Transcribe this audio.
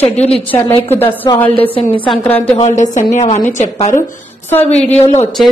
Schedule ఇచ్చారు. Like Dasara holidays అన్ని, Sankranti holidays అన్ని అవన్నీ చెప్పారు. సో వీడియోలో వచ్చే.